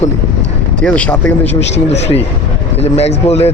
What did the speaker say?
ঠিক আছে, সাথে কিন্তু এইসব কিন্তু ফ্রি। এই যে ম্যাক্স বললে।